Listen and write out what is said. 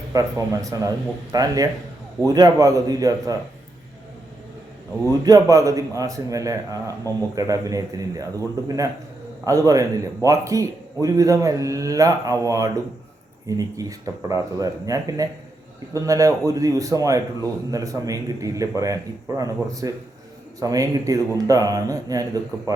പെർഫോമൻസാണ്. അത് മുട്ടാനില്ല, ഒരു അപാകതയും ഇല്ലാത്ത, ഒരു അപാകതയും ആ സിനിമയിലെ ആ മമ്മൂക്കയുടെ അഭിനയത്തിനില്ല. അതുകൊണ്ട് പിന്നെ അത് പറയുന്നില്ല. ബാക്കി ഒരുവിധം എല്ലാ അവാർഡും എനിക്ക് ഇഷ്ടപ്പെടാത്തതായിരുന്നു. ഞാൻ പിന്നെ ഇപ്പം ഇന്നലെ ഒരു ദിവസമായിട്ടുള്ളൂ, ഇന്നലെ സമയം കിട്ടിയില്ല പറയാൻ. ഇപ്പോഴാണ് കുറച്ച് സമയം കിട്ടിയത് കൊണ്ടാണ് ഞാനിതൊക്കെ.